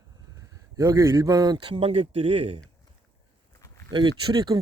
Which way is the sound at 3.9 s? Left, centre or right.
Centre.